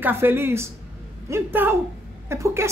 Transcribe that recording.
Ficar feliz? Então, é porque é